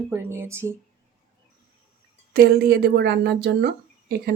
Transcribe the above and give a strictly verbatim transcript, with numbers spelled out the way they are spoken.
করে নিয়েছি। তেল দিয়ে দেব রান্নার জন্য। এখানে।